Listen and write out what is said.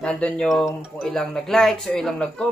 Nandun yung kung ilang nag-like, so ilang nag-comment.